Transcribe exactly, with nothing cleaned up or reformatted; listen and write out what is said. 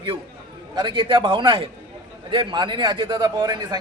घेऊ, कारण की त्या भावना आहेत. म्हणजे माननीय अजितदादा पवार यांनी सांगितलं.